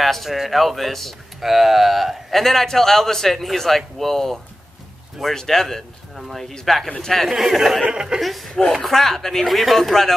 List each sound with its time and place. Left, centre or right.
0.0 s a man's voice: centre
7.2 s speech: centre
7.8 s speech: right
8.2 s speech: centre